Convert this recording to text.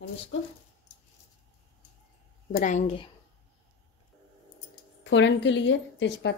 अब इसको बनाएंगे। फोड़न के लिए तेज़पात।